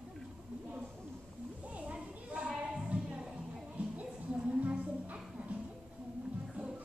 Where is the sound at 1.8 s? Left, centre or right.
Right.